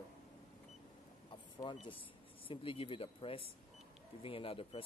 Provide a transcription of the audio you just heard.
Up front, just simply give it a press, giving another press.